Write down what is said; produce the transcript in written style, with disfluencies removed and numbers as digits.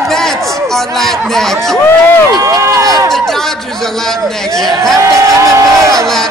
Mets are Latinx. Half the Dodgers are Latinx. Half the MMA are Latinx.